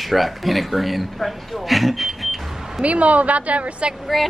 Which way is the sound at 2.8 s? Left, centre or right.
Right.